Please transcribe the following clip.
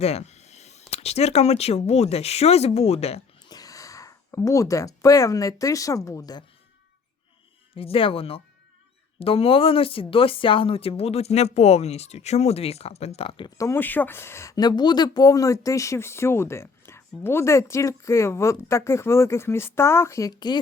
Четвірка мечів буде, щось буде. Буде, певне, тиша буде. Йде воно. Домовленості досягнуті будуть не повністю. Чому двійка пентаклів? Тому що не буде повної тиші всюди. Буде тільки в таких великих містах, які